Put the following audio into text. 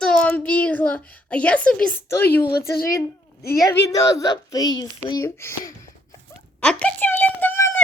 Бігла, а я собі стою, це ж я відео записую. А Катя, блін, до мене.